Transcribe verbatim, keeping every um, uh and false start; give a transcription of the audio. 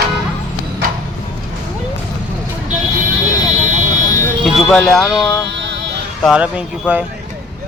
બીજું કઈ લેવાનું તારે પિંકી કોઈ?